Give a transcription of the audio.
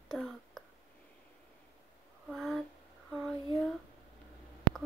Dog. What are you?